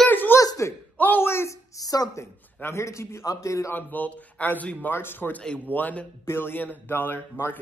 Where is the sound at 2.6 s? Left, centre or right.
Left.